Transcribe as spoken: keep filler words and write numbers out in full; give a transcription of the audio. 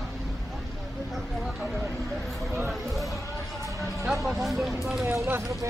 شر پسند. یو لس روپۍ.